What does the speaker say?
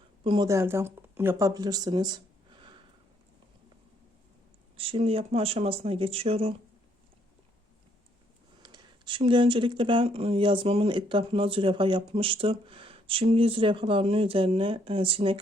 Bu modelden yapabilirsiniz. Şimdi yapma aşamasına geçiyorum. Şimdi öncelikle ben yazmamın etrafına zürafa yapmıştım. Şimdi zürafaların üzerine sinek.